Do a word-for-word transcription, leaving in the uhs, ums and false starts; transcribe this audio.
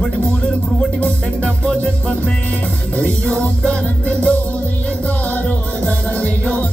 വണ്ടി പോലൊരു കുറുവണ്ടി കൊണ്ട് എന്റെ അമ്മോശൻ വന്നേ. അയ്യോ. തനത്തിന്തോ.